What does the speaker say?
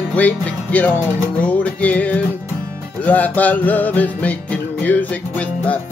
Wait to get on the road again. The life I love is making music with my